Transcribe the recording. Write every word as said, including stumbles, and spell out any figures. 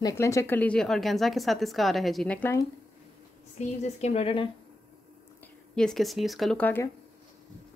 Neckline check कर लीजिए, organza के साथ इसका आ रहा है जी नेकलाइन। स्लीव्स इसके एम्ब्रॉयडर्ड हैं। ये इसके स्लीव्स का लुक आ गया।